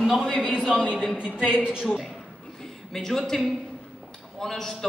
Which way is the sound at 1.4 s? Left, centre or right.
Right.